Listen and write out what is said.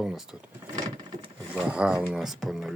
У нас тут? Вага у нас по нулю.